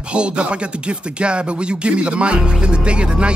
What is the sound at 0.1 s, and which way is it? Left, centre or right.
Speech, right.